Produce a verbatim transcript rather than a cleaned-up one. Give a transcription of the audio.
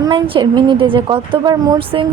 মানুষের মিনিটে যে কতবার মুড সুইং।